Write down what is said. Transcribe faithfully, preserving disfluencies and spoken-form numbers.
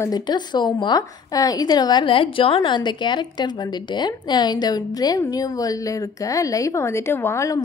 வந்துட்டு சோமா. இதில் வர ஜான் அந்த கேரக்டர் வந்துட்டு இந்த பிரேவ் நியூ வேர்ல்டில் இருக்க லைஃப்பை வந்துட்டு வாழ.